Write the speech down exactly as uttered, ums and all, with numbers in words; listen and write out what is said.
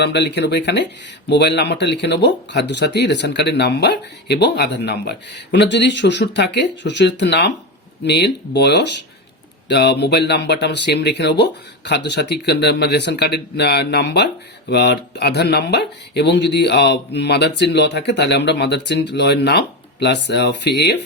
আমরা লিখে নেবো এখানে, মোবাইল নাম্বারটা লিখে নেবো, খাদ্যসাথী রেশন কার্ডের নাম্বার এবং আধার নাম্বার। ওনার যদি শ্বশুর থাকে, শ্বশুরের নাম, মেল, বয়স, মোবাইল নাম্বারটা আমরা সেম রেখে নেবো, খাদ্যসাথী রেশন কার্ডের নাম্বার আর আধার নাম্বার এবং যদি mother's in law থাকে, তাহলে আমরা mother's in law এর নাম প্লাস এফ।